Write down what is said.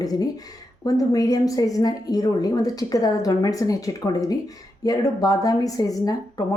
ಒಂದು ಮೀಡಿಯಮ್ ಸೈಜಿನ ಈರುಳ್ಳಿ, ಒಂದು ಚಿಕ್ಕದಾದ ದೊಣ್ಣೆಮೆಣಸನ್ನು ಹೆಚ್ಚಿಟ್ಕೊಂಡಿದ್ದೀನಿ. ಎರಡು ಬಾದಾಮಿ ಸೈಜಿನ ಟೊಮೊಟೊ.